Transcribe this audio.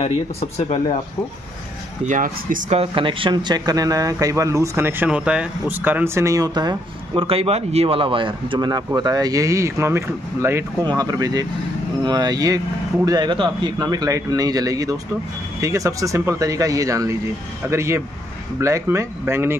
आ रही है तो सबसे पहले आपको यहाँ इसका कनेक्शन चेक कर लेना है। कई बार लूज़ कनेक्शन होता है, उस करंट से नहीं होता है, और कई बार ये वाला वायर जो मैंने आपको बताया यही इकोनॉमिक लाइट को वहाँ पर भेजे, ये टूट जाएगा तो आपकी इकोनॉमिक लाइट नहीं जलेगी दोस्तों, ठीक है। सबसे सिंपल तरीका ये जान लीजिए। अगर ये ब्लैक में बैंगनी।